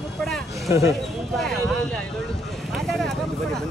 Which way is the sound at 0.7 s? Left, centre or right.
Centre.